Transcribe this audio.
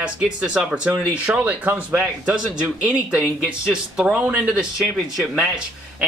Gets this opportunity. Charlotte comes back, doesn't do anything, gets just thrown into this championship match,